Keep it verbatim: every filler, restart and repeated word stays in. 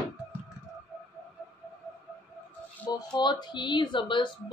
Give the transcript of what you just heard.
बहुत ही ज़बरदस्त।